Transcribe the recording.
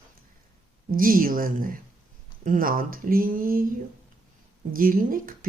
Ділене над лінією, дільник.